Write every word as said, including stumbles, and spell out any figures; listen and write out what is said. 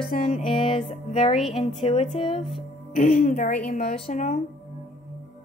Person is very intuitive, very emotional.